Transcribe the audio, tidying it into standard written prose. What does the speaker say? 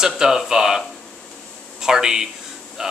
Concept of party.